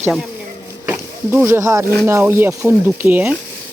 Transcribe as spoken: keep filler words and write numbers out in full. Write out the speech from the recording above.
Дуже гарні в неї є фундуки.